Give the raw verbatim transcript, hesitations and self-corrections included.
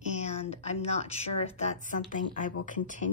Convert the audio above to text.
And I'm not sure if that's something I will continue.